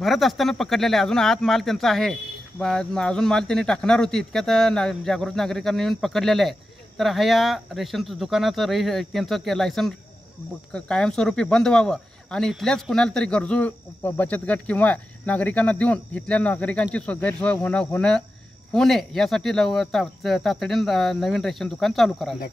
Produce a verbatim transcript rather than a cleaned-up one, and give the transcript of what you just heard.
भरत असताना पकडलेले आहे. अजून आत माल त्यांचा आहे, अजून माल त्यांनी टाकणार होती, इतक्यात ना जागृत नागरिकांनी येऊन पकडलेले आहे. तर हा या रेशन दुकानाचं रे त्यांचं के लायसन कायमस्वरूपी बंद व्हावं आणि इथल्याच कुणाला तरी गरजू बचत गट किंवा नागरिकांना देऊन इथल्या नागरिकांची सो गैरसोय होणं होणं होऊ नये यासाठी लव ता तातडीनं नवीन रेशन दुकान चालू करावे.